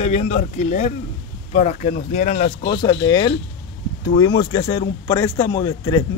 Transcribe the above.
Debiendo alquiler para que nos dieran las cosas de él, tuvimos que hacer un préstamo de 3.